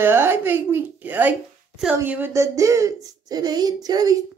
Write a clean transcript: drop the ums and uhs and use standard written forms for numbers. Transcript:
I think I tell you the news today. It's gonna be.